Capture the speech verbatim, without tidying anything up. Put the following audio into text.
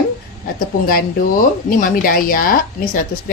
Tepung gandum. Ni Mami dah ayak. Ni seratus gram.